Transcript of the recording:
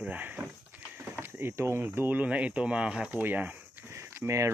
Itong dulo na ito, mga kakuya, meron.